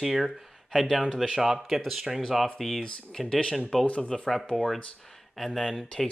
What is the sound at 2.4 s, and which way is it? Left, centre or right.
Speech, centre.